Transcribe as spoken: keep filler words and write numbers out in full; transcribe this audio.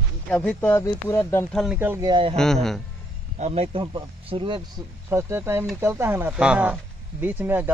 अभी तो अभी पूरा डंठल निकल गया है यहाँ। हम्म, हम्म। अब नहीं तो हम शुरू फर्स्ट टाइम निकलता है ना, तो यहाँ हाँ, हाँ। बीच में।